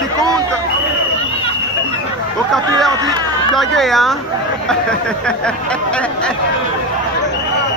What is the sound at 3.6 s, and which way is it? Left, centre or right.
Speech, centre.